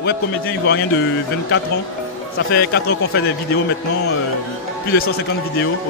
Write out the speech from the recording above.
Web comédien ivoirien de 24 ans. Ça fait 4 ans qu'on fait des vidéos maintenant, plus de 150 vidéos.